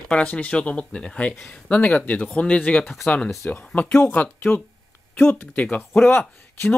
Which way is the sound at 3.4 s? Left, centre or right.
Left.